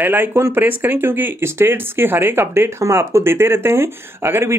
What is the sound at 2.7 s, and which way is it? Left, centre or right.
Speech, right.